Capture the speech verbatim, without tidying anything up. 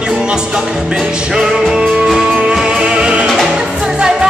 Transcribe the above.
You must duck Benny Sherman. But sirs, I